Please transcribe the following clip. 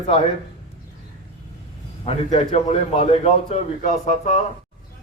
आहेत आणि त्याच्यामुळे मालेगावचा विकासाचा.